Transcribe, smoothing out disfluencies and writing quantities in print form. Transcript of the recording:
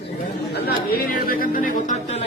ಅಲ್ಲ, ಅದೇನ್ ಹೇಳ್ಬೇಕಂತಾನೆ ಗೊತ್ತಾಗ್ತಾ ಇಲ್ಲ.